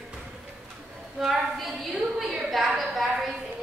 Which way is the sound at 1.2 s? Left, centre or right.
Centre.